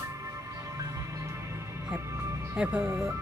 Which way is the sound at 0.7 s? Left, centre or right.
Right.